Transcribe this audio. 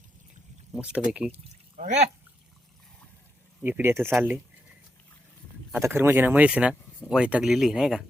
मस्तपैकी इकडे आता चालले. आता खरं म्हणजे ना म्हैस ना वैतागलेली नाही का.